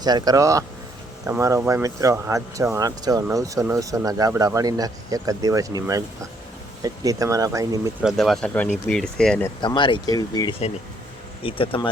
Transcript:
વિચાર કરો, તમારો ભાઈ મિત્રો 700, 800, 900, 900ના ગાબડા પાડી નાખે એક જ દિવસની માલપા. એટલી તમારા ભાઈની મિત્રો દવા છાંટવાની ભીડ છે અને તમારી કેવી ભીડ છે ને એ તો તમારે.